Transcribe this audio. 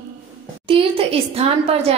तीर्थ स्थान पर।